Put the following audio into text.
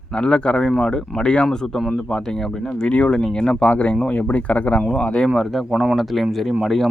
நல்ல கறவை மாடு. மடிகாம சுத்தம் வந்து பார்த்தீங்க அப்படின்னா வீடியோவில் நீங்கள் என்ன பார்க்குறீங்களோ எப்படி கறக்குறாங்களோ அதே மாதிரி தான் குணவனத்துலேயும் சரி மடிகாம.